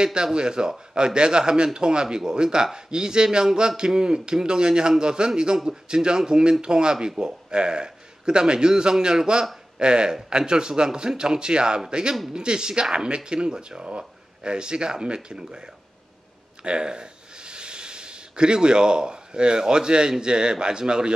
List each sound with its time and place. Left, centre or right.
0.0 s a man's voice: right